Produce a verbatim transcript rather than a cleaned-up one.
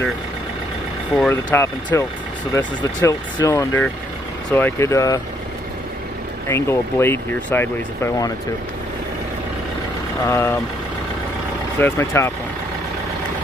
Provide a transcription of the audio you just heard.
For the top and tilt. So this is the tilt cylinder, so I could uh, angle a blade here sideways if I wanted to. Um, so that's my top one.